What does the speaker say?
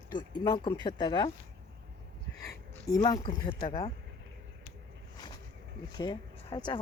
또 이만큼 폈다가 이만큼 폈다가 이렇게 살짝.